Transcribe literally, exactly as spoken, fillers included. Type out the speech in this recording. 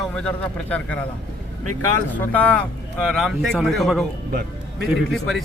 उमेदवाराचा प्रचार करायला. मी काल स्वतः अ, रामटेकमध्ये होतो. मी तिथली परिस्थिती.